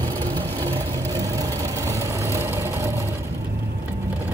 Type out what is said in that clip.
(no speech)